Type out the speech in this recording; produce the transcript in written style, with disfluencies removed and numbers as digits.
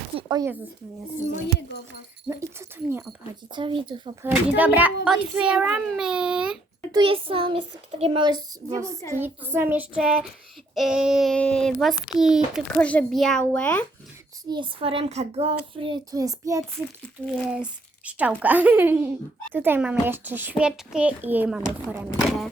O Jezus, no Z mojego. No i co to mnie obchodzi? Co widzów obchodzi? Dobra, otwieramy! Tu są jeszcze takie małe woski. Tu są jeszcze woski, tylko że białe. Tu jest foremka gofry, tu jest piecyk i tu jest szczałka. Tutaj mamy jeszcze świeczki i mamy foremkę.